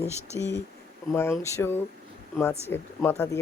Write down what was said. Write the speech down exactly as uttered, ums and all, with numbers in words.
মিষ্টি, মাংস, মাছের মাথা দিয়ে।